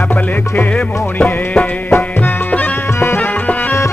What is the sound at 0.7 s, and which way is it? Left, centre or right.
Music, left.